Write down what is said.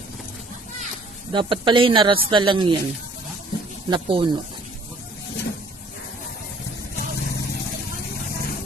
Dapat pala hinaras na lang yan. Na puno.